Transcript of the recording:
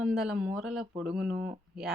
100 మూరల పొడుగును,